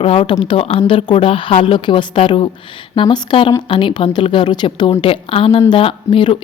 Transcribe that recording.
రావటంతో అందరూ కూడా హాల్లోకి వస్తారు. నమస్కారం అని పంతులు గారు చెప్తూ ఉంటే, ఆనంద మీరు